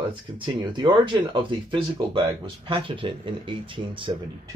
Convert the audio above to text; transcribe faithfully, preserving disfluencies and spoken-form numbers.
Let's continue. The origin of the physical bag was patented in eighteen seventy-two.